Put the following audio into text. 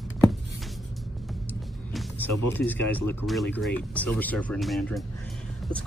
So both these guys look really great, Silver Surfer and Mandarin. Let's